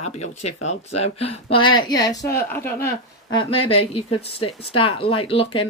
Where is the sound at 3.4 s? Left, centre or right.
Left.